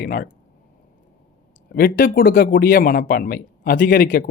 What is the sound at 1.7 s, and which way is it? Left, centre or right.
Speech, left.